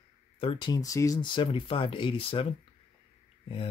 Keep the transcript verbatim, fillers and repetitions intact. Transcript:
thirteen seasons, seventy-five to eighty-seven. And